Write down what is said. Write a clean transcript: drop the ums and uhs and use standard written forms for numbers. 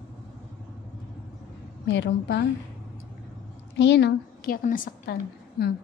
Meron pa. Ayan o, kaya ka nasaktan.